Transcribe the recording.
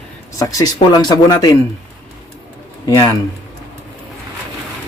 Successful ang sabon natin. Yan.